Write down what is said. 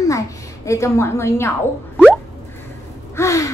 Này để cho mọi người nhậu.